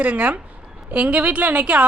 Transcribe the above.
இருங்க. எங்கள் வீட்டில் இன்றைக்கி.